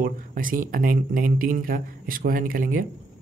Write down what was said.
वैसे ही 19 का स्क्वायर निकालेंगे।